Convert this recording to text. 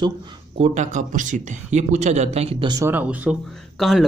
कोटा का प्रसिद्ध है। ये पूछा जाता है कि दशहरा उत्सव कहाँ।